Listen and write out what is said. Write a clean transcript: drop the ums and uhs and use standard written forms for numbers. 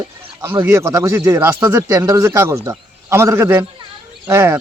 আমরা গিয়ে কথা কইছি যে রাস্তার যে টেন্ডারের যে কাগজটা আমাদেরকে দেন, হ্যাঁ।